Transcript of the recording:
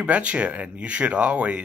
You betcha, and you should always.